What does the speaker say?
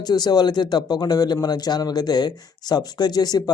చూసే వాళ్ళైతే తప్పకుండా వెళ్ళి మన ఛానల్కి అయితే సబ్స్క్రైబ్ చేసి.